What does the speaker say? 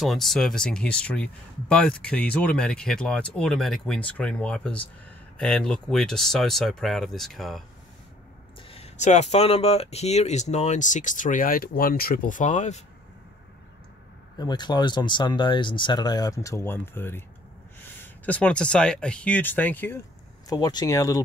Excellent servicing history, both keys, automatic headlights, automatic windscreen wipers, and look, we're just so, so proud of this car. So our phone number here is 9638 1555, and we're closed on Sundays and Saturday open till 1:30. Just wanted to say a huge thank you for watching our little